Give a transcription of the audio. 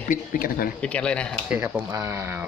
ปิดแก๊สก่อนนะ ปิดแก๊สเลยนะ โอเคครับผม